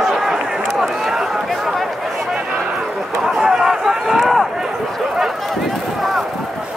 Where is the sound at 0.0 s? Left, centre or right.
Centre.